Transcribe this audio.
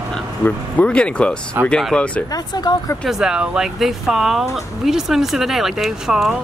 We're getting close. We're getting closer. That's like all cryptos though. Like they fall. We just learned this the other day. Like they fall.